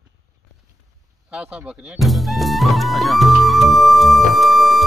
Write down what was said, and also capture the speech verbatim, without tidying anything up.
असां बकरियां कड्ढने। अच्छा।